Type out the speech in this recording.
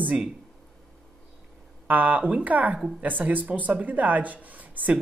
O encargo, essa responsabilidade.